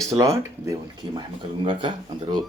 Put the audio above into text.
Lord. దేవునికి మహిమ కలుగుగాక. అందరూ.